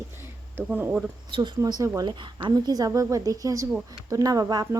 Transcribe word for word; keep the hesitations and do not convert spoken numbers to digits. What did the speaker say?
তখন ওর শ্বশুরমশাই বলে, আমি কি যাবো একবার দেখে আসবো? তো না বাবা, আপনার।